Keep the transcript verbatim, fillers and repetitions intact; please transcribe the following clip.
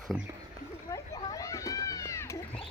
Baxın.